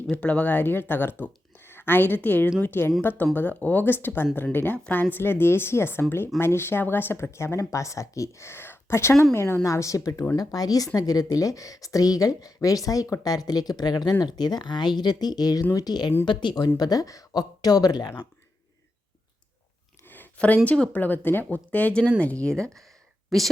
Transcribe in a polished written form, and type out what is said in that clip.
വിപ്ലവകാരികൾ തകർത്തു. 1789 ഓഗസ്റ്റ് 12-ന് ഫ്രാൻസിലെ ദേശീയ അസംബ്ലി മനുഷ്യാവകാശ പ്രഖ്യാപനം പാസാക്കി. ഭക്ഷണം വേണമെന്നാവശ്യപ്പെട്ടുകൊണ്ട് പാരീസ് നഗരത്തിലെ സ്ത്രീകൾ വേഴ്സായി കൊട്ടാരത്തിലേക്ക് പ്രകടനം നടത്തിയത് 1789 ഒക്ടോബറിലാണ്. ഫ്രഞ്ച് വിപ്ലവത്തിന് ഉത്തേജനം നൽകിയത്.